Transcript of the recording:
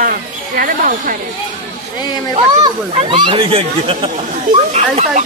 ज्यादा भाव खा रहे हैं। नहीं, मेरे पति को बोल रहा हूँ। मैंने क्या किया?